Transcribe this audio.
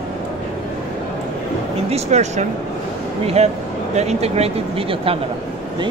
In this version, we have the integrated video camera. The